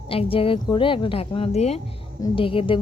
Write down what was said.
এক জায়গায় করে একটা ঢাকনা দিয়ে ঢেকে দেব।